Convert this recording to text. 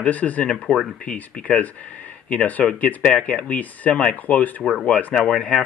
This is an important piece because, you know, so it gets back at least semi-close to where it was. Now we're going to have